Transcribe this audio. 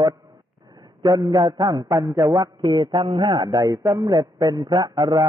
จนกระทั่งปัญจวัคคีย์ทั้งห้าได้สำเร็จเป็นพระอร